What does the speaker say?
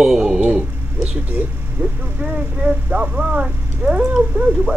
Yes, you did. Yes, you did, kid. Stop lying. Yeah, I'll tell you.